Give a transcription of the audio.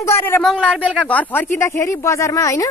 गरेर मंगलबार बेलुका घर फर्किँदाखेरि बजारमा होइन।